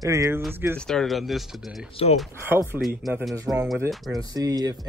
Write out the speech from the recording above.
Anyway, let's get started on this today. So hopefully nothing is wrong with it. We're gonna see if